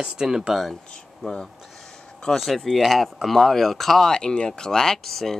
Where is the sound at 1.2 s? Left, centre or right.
Centre.